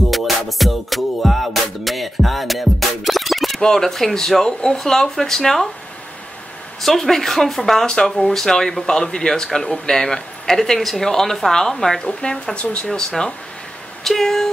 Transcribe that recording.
I was so cool, I was the man. I never gave Wow, dat ging zo ongelooflijk snel. Soms ben ik gewoon verbaasd over hoe snel je bepaalde video's kan opnemen. Editing is een heel ander verhaal, maar het opnemen gaat soms heel snel. Chill!